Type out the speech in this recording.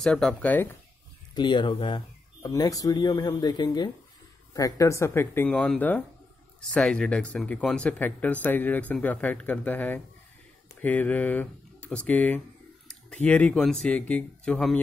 Concept आपका एक clear हो गया। अब नेक्स्ट वीडियो में हम देखेंगे factors affecting on the size reduction, कि कौन से factor size reduction पे अफेक्ट करता है, फिर उसके थियरी कौन सी है कि जो हम।